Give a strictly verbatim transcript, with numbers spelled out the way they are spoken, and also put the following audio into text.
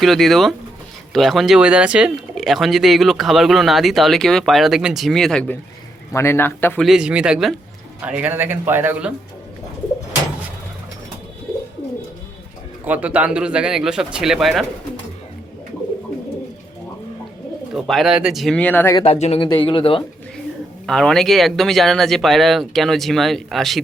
Kilo দিয়ে দেবো। তো এখন যে ওয়েদার আছে, এখন যদি এইগুলো খাবারগুলো না দিই তাহলে কী হবে, পায়রা দেখবেন ঝিমিয়ে থাকবে, মানে নাকটা ফুলিয়ে ঝিমিয়ে থাকবেন। আর এখানে দেখেন পায়রাগুলো কত তান্দুরুস্ত, দেখেন এগুলো সব ছেলে পায়রা। তো পায়রা যাতে ঝিমিয়ে না থাকে তার জন্য কিন্তু এইগুলো দেওয়া। আর অনেকেই একদমই জানে না যে পায়রা কেন ঝিমায়, আর শীত।